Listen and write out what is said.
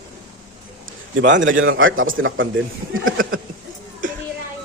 Di ba? Nilagyan na ng art tapos tinakpan din.